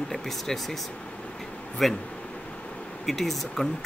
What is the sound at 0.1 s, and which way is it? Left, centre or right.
Speech, centre.